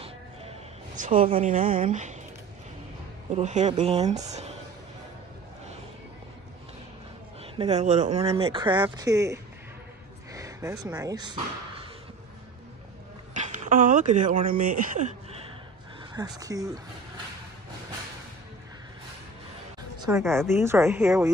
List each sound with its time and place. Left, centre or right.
0.9 s speech: right
3.3 s speech: right
4.3 s a sound: right
7.5 s speech: right
13.3 s speech: right
16.2 s speech: centre
20.0 s speech: centre